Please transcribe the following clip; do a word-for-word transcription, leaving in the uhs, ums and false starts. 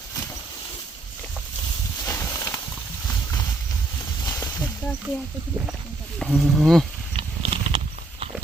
อืม